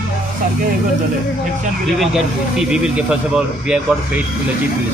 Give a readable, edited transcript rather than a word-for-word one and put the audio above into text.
सारकें हें करतले, action? We will get, see, we will get, first of all, we have got faith in the Chief Minister.